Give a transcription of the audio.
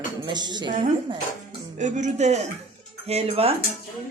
Meşhur şey değil mi? Öbürü de helva.